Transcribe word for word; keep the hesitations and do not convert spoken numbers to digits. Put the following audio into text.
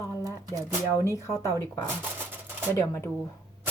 ร้อนแล้ว เดี๋ยวบีเอานี่เข้าเตาดีกว่า แล้วเดี๋ยวมาดู